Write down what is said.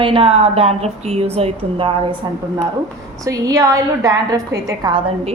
అయినా డాండ్రఫ్కి యూజ్ అవుతుందా అనేసి అంటున్నారు. సో ఈ ఆయిల్ డాండ్రఫ్కి అయితే కాదండి.